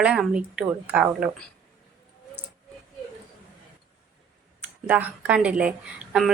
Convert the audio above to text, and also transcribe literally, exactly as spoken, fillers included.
നമ്മൾ ഇട്ട് കൊടുക്കാവുള്ളൂ. ഇതാ കണ്ടില്ലേ, നമ്മൾ.